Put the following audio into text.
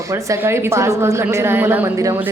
सकाळी 5 वाजल्यापासून तुम्हाला मंदिरामध्ये.